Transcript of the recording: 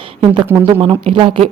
ఇంతకుముందు మనం ఇలాగే